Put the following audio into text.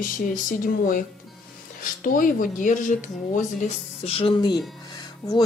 Седьмой. Что его держит возле жены?